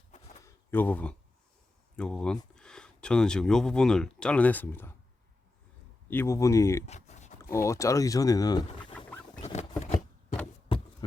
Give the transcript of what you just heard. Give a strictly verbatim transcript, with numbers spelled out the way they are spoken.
요 부분, 요 부분, 저는 지금 요 부분을 잘라냈습니다. 이 부분이 어, 자르기 전에는.